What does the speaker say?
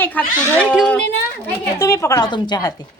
नाही खात तुझं. ठेवून दे ना. तुम्ही पकडाव तुमच्या हाती.